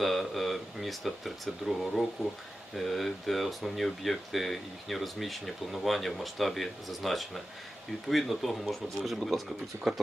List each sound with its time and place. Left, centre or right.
0.0 s speech: centre
9.7 s speech: right